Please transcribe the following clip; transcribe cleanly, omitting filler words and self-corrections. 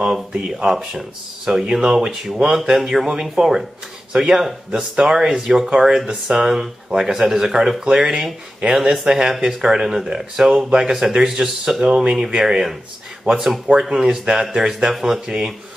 Of the options. So you know what you want and you're moving forward. So yeah, the Star is your card, the Sun, like I said, is a card of clarity, and it's the happiest card in the deck. So like I said, there's just so many variants. What's important is that there's definitely